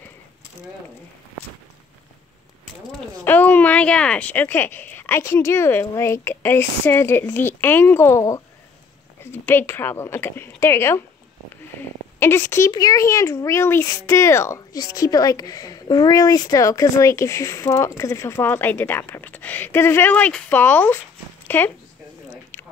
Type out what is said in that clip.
Really? I want to know. Oh my gosh. Okay, I can do it. Like I said, the angle is a big problem. Okay, there you go. And just keep your hand really still. Just keep it like really still, because like if you fall, because if it falls, I did that on purpose. Because if it like falls, okay.